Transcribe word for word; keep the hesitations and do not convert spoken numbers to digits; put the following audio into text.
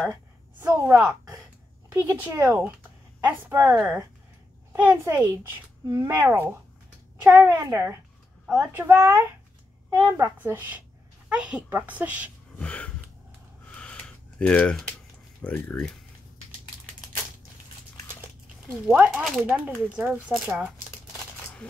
Solrock, Pikachu, Esper, Pansage, Marill, Charmander, Electivire, and Bruxish. I hate Bruxish. Yeah, I agree. What have we done to deserve such a